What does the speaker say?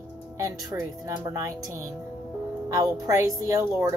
And truth, number 19. I will praise thee, O Lord,